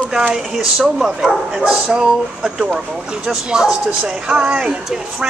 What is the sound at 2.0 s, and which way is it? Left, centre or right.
A woman's voice, centre.